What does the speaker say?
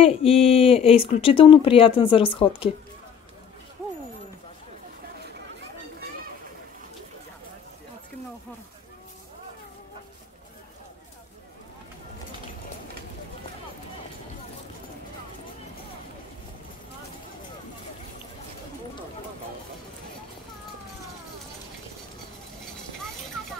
И е изключително приятен за разходки. Адски много хора.